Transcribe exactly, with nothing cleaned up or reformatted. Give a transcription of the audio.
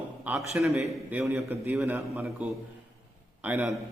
ఆ క్షణమే దేవుని యొక్క దీవెన మనకు ఆయన.